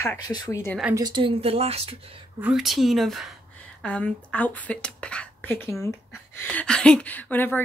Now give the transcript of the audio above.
Packed for Sweden. I'm just doing the last routine of outfit picking. Like whenever I